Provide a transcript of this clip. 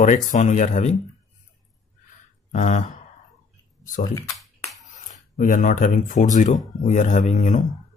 For x1 we are having, sorry, we are not having 40, we are having, you know,